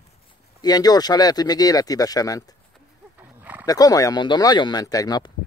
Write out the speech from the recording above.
Ilyen gyorsan lehet, hogy még életébe sem ment. De komolyan mondom, nagyon ment tegnap.